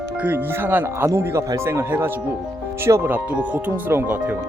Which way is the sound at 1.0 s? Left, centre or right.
Right.